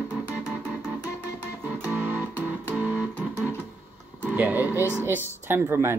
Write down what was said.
Yeah, it's temperamental.